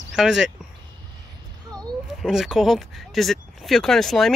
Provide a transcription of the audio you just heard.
How is it? Cold. Is it cold? Does it feel kind of slimy?